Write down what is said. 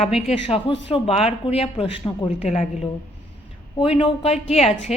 স্বামীকে সহস্র বার করিয়া প্রশ্ন করিতে লাগিল, ওই নৌকায় কে আছে?